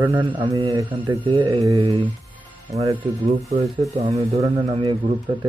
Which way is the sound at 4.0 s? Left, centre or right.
Right.